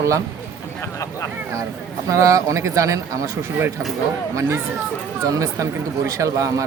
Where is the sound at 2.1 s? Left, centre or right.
Right.